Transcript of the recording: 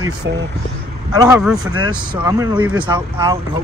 Full. I don't have room for this, so I'm gonna leave this out and hope.